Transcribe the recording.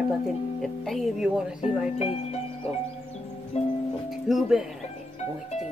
Button. If any of you want to see my face, well, too bad. You won't see.